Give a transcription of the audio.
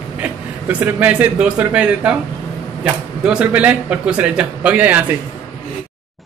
तो सिर्फ मैं इसे 200 रुपये देता हूँ, जा 200 रुपये ले और खुश रह, जा भग जा यहाँ से।